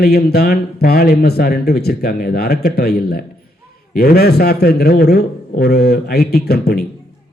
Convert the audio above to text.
தான் பால் எம்எஸ்ஆர் என்று வச்சிருக்காங்க. இது அறக்கட்டளை இல்லை. எவ்வளோ சாஃப்ட்வேருங்கிற ஒரு IT company.